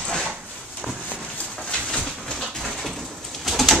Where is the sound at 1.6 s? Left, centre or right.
Left.